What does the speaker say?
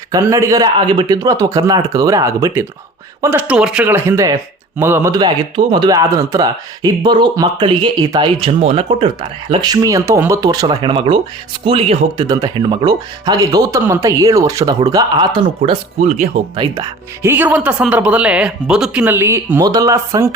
ಕನ್ನಡಿಗರೇ ಆಗಿಬಿಟ್ಟಿದ್ರು ಅಥವಾ ಕರ್ನಾಟಕದವರೇ ಆಗಿಬಿಟ್ಟಿದ್ರು. ಒಂದಷ್ಟು ವರ್ಷಗಳ ಹಿಂದೆ ಮದುವೆ ಆಗಿತ್ತು. ಮದುವೆ ಆದ ನಂತರ ಇಬ್ಬರು ಮಕ್ಕಳಿಗೆ ಈ ತಾಯಿ ಜನ್ಮವನ್ನು ಕೊಟ್ಟಿರ್ತಾರೆ. ಲಕ್ಷ್ಮಿ ಅಂತ 9 ವರ್ಷದ ಹೆಣ್ಮಗಳು, ಸ್ಕೂಲಿಗೆ ಹೋಗ್ತಿದ್ದಂಥ ಹೆಣ್ಮಗಳು, ಹಾಗೆ ಗೌತಮ್ ಅಂತ 7 ವರ್ಷದ ಹುಡುಗ, ಆತನು ಕೂಡ ಸ್ಕೂಲ್ಗೆ ಹೋಗ್ತಾ ಇದ್ದ. ಹೀಗಿರುವಂಥ ಸಂದರ್ಭದಲ್ಲೇ ಬದುಕಿನಲ್ಲಿ ಮೊದಲ ಸಂಕಟ.